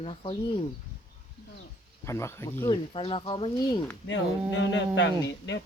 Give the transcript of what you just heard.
ว่าเขายิง ฝันว่าเขายิง เมื่อคืนฝันว่าเขามายิง แนวตั้งนี่แนว